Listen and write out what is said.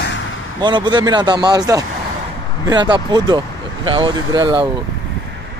Μόνο που δεν μείναν τα Mazda, μείναν τα Πούντο. Γαμώ την τρέλα μου.